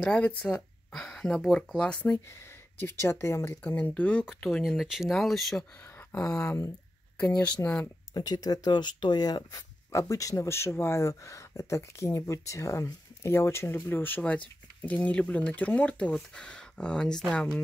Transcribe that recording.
Нравится, набор классный. Девчата, я вам рекомендую, кто не начинал еще. Конечно, учитывая то, что я обычно вышиваю, это какие-нибудь... Я очень люблю вышивать, я не люблю натюрморты, вот, не знаю,